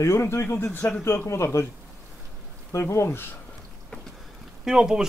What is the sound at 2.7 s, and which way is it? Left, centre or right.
Speech, left.